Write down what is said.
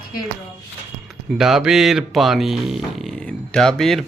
ডাবের পানি, ডাবের।